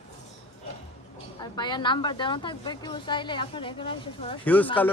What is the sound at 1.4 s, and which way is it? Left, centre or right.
A woman's voice, centre.